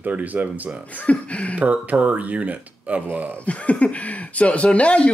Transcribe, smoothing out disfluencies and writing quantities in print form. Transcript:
$37 per unit of love. So now you